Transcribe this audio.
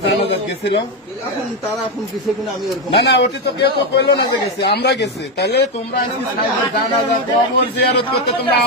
জানাজা গেছিল? এখন তারা এখন গেছে কিনা আমি ওরকম না না, ওটি তো কেউ তো কইলো না যে গেছে, আমরা গেছি। তাহলে তোমরা আজকে জানাজা কবর জিয়ারত করতে তোমরা।